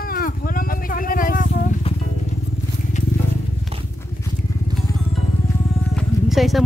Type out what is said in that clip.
Wala man camera. Isa-isa.